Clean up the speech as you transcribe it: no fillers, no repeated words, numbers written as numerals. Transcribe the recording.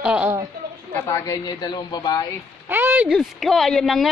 Oo. Katagay niya yung dalawang babae. Ay, Diyos ko, ayun na nga.